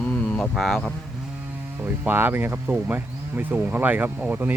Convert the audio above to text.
มะพร้าวครับ ไฟฟ้าเป็นไงครับสูงไหมไม่สูงเท่าไหร่ครับโอ้ตรงนี้